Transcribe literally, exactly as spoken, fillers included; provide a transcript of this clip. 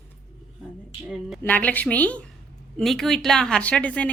అదే. నాగలక్ష్మి, నీకు ఇట్లా హర్ష డిజైన్.